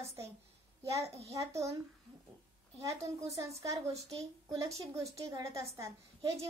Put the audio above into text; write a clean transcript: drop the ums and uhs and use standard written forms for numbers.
असते. ह्यातून कुसंस्कार गोष्टी, कुलक्षित गोष्टी घडत असतात. हे.